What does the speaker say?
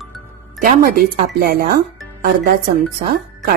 त्यामध्येच आपल्याला अर्धा चमचा.